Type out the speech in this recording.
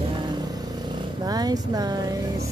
Ayan. Nice, nice.